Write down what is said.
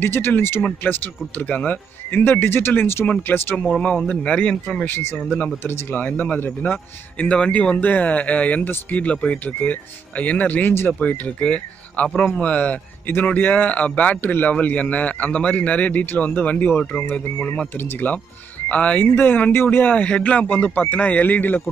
Digital instrument cluster கொடுத்துருக்காங்க. இந்த digital instrument cluster மூலமாக வந்து நிறைய இன்ஃபர்மேஷன்ஸை வந்து நம்ம தெரிஞ்சுக்கலாம். எந்த மாதிரி அப்படின்னா, இந்த வண்டி வந்து எந்த ஸ்பீடில் போயிட்டுருக்கு, என்ன ரேஞ்சில் போயிட்டுருக்கு, அப்புறம் இதனுடைய பேட்ரி லெவல் என்ன, அந்த மாதிரி நிறைய டீட்டெயில் வந்து வண்டி ஓட்டுறவங்க இதன் மூலமாக தெரிஞ்சுக்கலாம். இந்த வண்டியுடைய ஹெட்லாம்ப் வந்து பார்த்தீங்கன்னா எல்இடியில்.